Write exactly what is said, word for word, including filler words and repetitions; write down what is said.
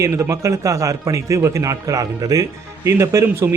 எனது மக்களுக்காக அர்ப்பணித்து வெகு நாட்களாகின்றது. இந்த பெரும் சுமை.